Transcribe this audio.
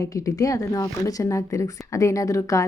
ಹಾಕಿಟ್ಟಿದ್ದೆ, ಅದನ್ನು ಹಾಕೊಂಡು ಚೆನ್ನಾಗಿ ತಿರುಗಿಸಿ ಅದೇನಾದರೂ.